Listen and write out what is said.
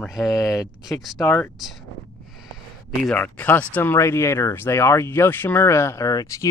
Hammerhead kickstart. These are custom radiators. They are Yoshimura, or excuse